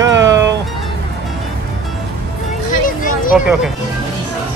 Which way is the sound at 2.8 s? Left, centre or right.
Left.